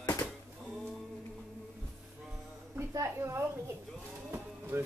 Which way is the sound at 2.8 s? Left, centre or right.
Right.